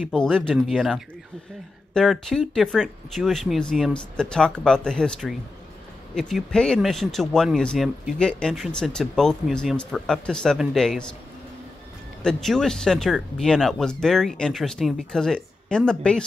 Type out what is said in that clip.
People lived in Vienna. There are two different Jewish museums that talk about the history. If you pay admission to one museum, you get entrance into both museums for up to 7 days. The Jewish Center Vienna was very interesting because it in the basement.